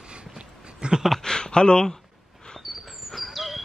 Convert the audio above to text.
Hallo.